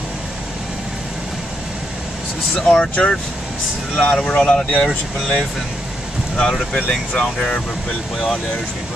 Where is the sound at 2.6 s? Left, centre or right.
Left.